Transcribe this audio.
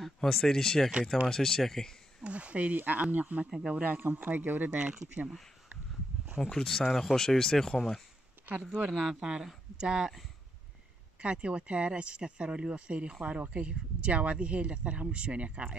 وە سەیری چیەکەی؟ تەماشای چیەکەی؟ وە سەیری ئەم نیعمەتە گەورەکەم خوای گەورە دایەتی پێمان. ئەم کوردستانە خۆشەویستەی خۆمان. هەر زۆر نازارە. جا کاتێ وە تەیارە ئەچیتە سەرۆلیوە سەیری خوارەوەکەی جیاوازی هەیە لەسەر هەموو شوێنێکا.